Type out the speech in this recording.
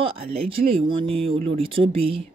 Allegedly, wọ́n ní olórí Tóbi.